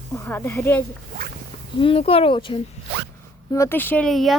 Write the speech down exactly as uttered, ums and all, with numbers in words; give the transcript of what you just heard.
От грязи. Ну, короче. Вот еще я.